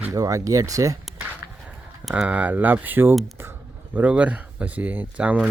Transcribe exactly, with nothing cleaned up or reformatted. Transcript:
જો આ ગેટ છે, આ લાભશુભ, બરોબર. પછી ચામુંડ.